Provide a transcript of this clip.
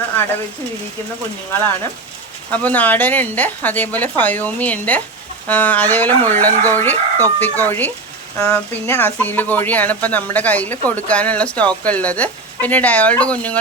അടവെച്ച് വിരിയിക്കുന്ന കുഞ്ഞുങ്ങളാണ്. അപ്പോൾ നാടനുണ്ട്, അതേപോലെ ഫയോമി ഉണ്ട്, അതേപോലെ മുള്ളൻ കോഴി, തൊപ്പിക്കോഴി, പിന്നെ അസീല് കോഴിയാണ് ഇപ്പം നമ്മുടെ കയ്യിൽ കൊടുക്കാനുള്ള സ്റ്റോക്ക് ഉള്ളത്. പിന്നെ ഡയോൾഡ് കുഞ്ഞുങ്ങൾ.